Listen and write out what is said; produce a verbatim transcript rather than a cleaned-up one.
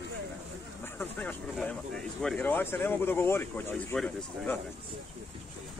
Nemaš problema. Izborite. Jer ovak se ne mogu dogovoriti ko će više. Izborite se za Da.